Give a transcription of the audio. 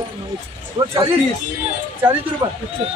40 40 रुपये.